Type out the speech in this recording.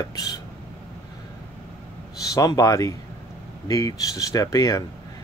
Somebody needs to step in.